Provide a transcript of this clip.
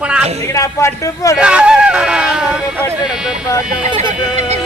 நான் பட்டு போட. பட்டணத்தை பார்க்க வந்துட்டேன்.